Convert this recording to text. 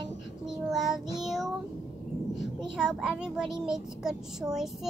We love you. We hope everybody makes good choices.